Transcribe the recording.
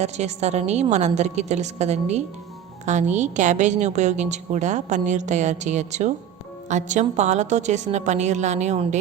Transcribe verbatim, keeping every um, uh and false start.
చేస్తారని మనందరికీ తెలుసు కదండి. కానీ క్యాబేజ్ని ఉపయోగించి కూడా పన్నీర్ తయారు చేయొచ్చు. అచ్చం పాలతో చేసిన పన్నీర్లానే ఉండే.